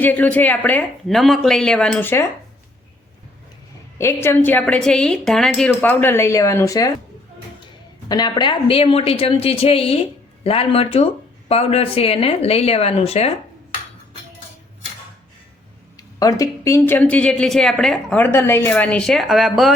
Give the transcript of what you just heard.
જેટલું છે આપણે નમક લઈ લેવાનું છે. 1 ચમચી આપણે છે એ ધાણા જીરું પાવડર લઈ લેવાનું છે અને આપણે આ 2 મોટી ચમચી છે એ લાલ મરચું પાવડર છે એને લઈ લેવાનું છે. અડધી પિંચ ચમચી જેટલી છે આપણે હળદર લઈ લેવાની છે. હવે આ